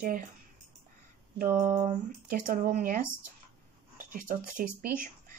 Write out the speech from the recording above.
Do těchto dvou měst, do těchto tří spíš.